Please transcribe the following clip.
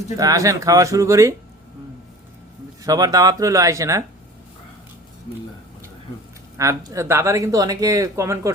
তা আসেন খাওয়া শুরু করি। সবার দাওয়াত রইলো, আইসে না। আর দাদারে কিন্তু অনেকে কমেন্ট।